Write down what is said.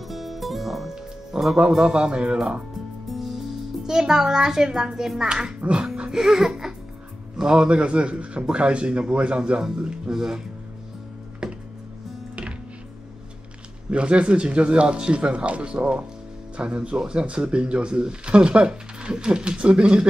挺好的。我的刮胡刀发霉了啦。可以把我拉去房间吗？然后那个是很不开心的，不会像这样子，对不对？有些事情就是要气氛好的时候才能做，像吃冰就是，对不对？吃冰一边。